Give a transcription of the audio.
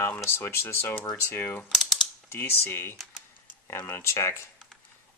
I'm going to switch this over to DC, and I'm going to check.